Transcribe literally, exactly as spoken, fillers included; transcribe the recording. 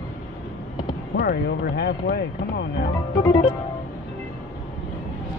We're already over halfway. Come on now.